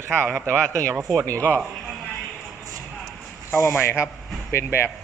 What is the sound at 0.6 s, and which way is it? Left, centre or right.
Speech, centre.